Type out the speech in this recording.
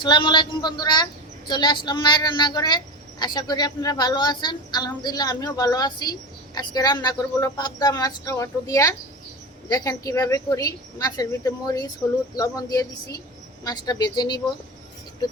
আসসালামু আলাইকুম বন্ধুরা, চলে আসলাম মায়ের রান্নাঘরে। আশা করি আপনারা ভালো আছেন। আলহামদুলিল্লাহ আমিও ভালো আছি। আজকে রান্না করবো পাবদা মাছ টমেটো দিয়া। দেখেন কিভাবে করি। মাছের ভিতরে মরিচ, হলুদ, লবণ দিয়ে দিছি। মাছটা ভেজে নিব। একটু।